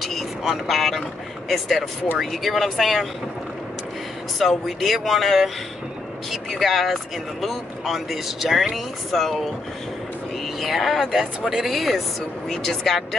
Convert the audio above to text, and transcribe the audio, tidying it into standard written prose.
Teeth on the bottom instead of four. You get what I'm saying? So we did want to keep you guys in the loop on this journey. So yeah, that's what it is. We just got done.